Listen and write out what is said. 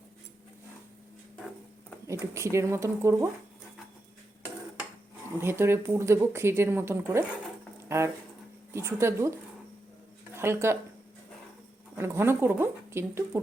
একটু ক্ষীরের মতন করব, ভেতরে পুর দেবো ক্ষীরের মতন করে, আর কিছুটা দুধ হালকা মানে ঘন করব, কিন্তু।